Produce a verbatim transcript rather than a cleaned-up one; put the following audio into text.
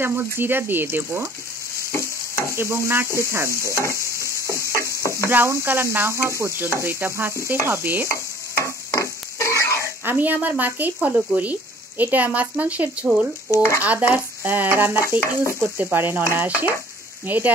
চামচ জিরা দিয়ে দেব এবং নাড়তে থাকব। ব্রাউন কালার না হওয়া পর্যন্ত এটা ভাজতে হবে। আমি আমার মাকেই ফলো করি। এটা মাছ মাংসের ঝোল ও আদার্স রান্নাতে ইউজ করতে পারেন অনায়াসে। এটা।